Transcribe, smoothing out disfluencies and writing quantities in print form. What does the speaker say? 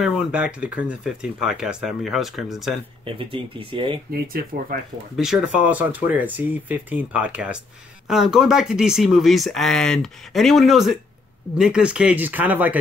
Everyone back to the Crimson 15 podcast. I'm your host, Crimson Sin. And 15 PCA. Native 454. Be sure to follow us on Twitter at C15 Podcast. Going back to DC movies, and anyone who knows that Nicolas Cage is kind of like a